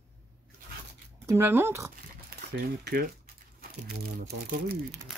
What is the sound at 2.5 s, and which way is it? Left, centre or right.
Speech, right.